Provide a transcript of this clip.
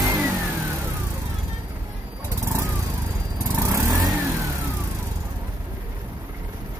(no speech)